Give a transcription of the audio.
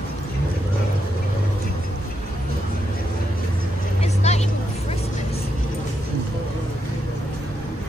It's not even Christmas.